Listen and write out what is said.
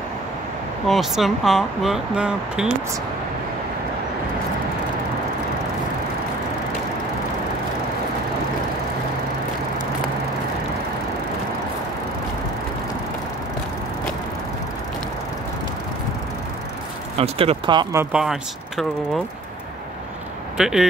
Awesome artwork there, peeps. I'm just going to park my bicycle up. Bit